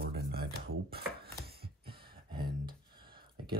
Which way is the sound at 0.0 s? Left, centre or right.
Right.